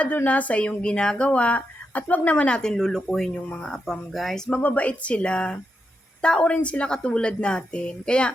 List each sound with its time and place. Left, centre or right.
0.3 s speech: left
2.6 s a woman's voice: centre
4.4 s a woman's voice: left